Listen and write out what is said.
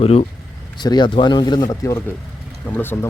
ഒരു ചെറിയ അധ്വാനമെങ്കിലും നടത്തിയവർക്ക് നമ്മൾ സ്വന്തം.